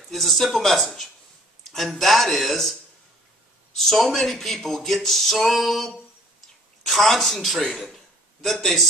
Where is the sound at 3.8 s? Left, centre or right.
Centre.